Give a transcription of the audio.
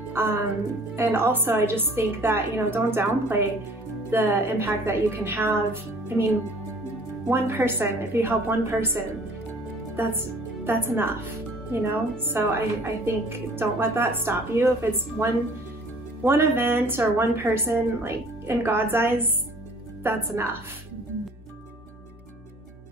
And also, I just think that, don't downplay the impact that you can have. I mean, one person, if you help one person, that's enough, you know? So I think don't let that stop you. If it's one event or one person, like in God's eyes, that's enough.